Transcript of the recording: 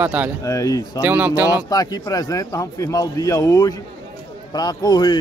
Batalha. É isso. Tem um nome, tem um nome. Tá aqui presente, nós vamos firmar o dia hoje para correr.